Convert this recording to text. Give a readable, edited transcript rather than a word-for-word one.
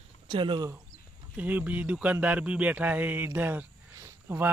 चलो, ये भी दुकानदार भी बैठा है इधर। वाह।